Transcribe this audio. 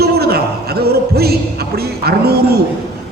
அது ஒரு பொய். அப்படி 600.